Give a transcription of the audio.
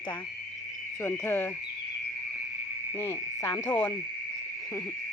จ้ะ ส่วนเธอ นี่สามโทน